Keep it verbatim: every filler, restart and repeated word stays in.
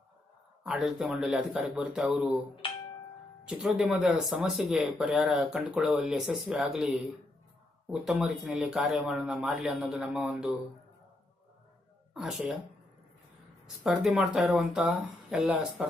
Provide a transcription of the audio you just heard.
ಆಡಳಿತ ಮಂಡಳಿ ಅಧಿಕಾರಕ್ಕೆ ಬರುತ್ತೆ. ಅವರು ಚಿತ್ರೋದ್ಯಮದ ಸಮಸ್ಯೆಗೆ ಪರಿಹಾರ ಕಂಡುಕೊಳ್ಳುವಲ್ಲಿ ಯಶಸ್ವಿ ಆಗಲಿ, ಉತ್ತಮ ರೀತಿಯಲ್ಲಿ ಕಾರ್ಯವನ್ನು ಮಾಡಲಿ ಅನ್ನೋದು ನಮ್ಮ ಒಂದು ಆಶಯ. ಸ್ಪರ್ಧೆ ಮಾಡ್ತಾ ಇರುವಂಥ ಎಲ್ಲ ಸ್ಪರ್ಧಾ.